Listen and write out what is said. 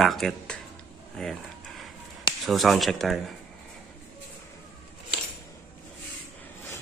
Bracket. Ayan. So, sound check tayo.